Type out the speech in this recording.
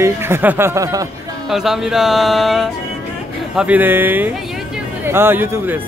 감사합니다. Happy day. YouTube です。 아, 유튜브 です。